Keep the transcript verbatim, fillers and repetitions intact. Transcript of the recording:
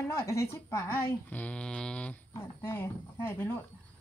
น้อยก็ใช้ชิบปลาย อืม แต่ใช่ไปโลด.